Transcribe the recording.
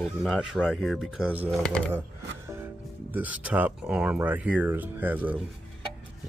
Notch right here because of this top arm right here has a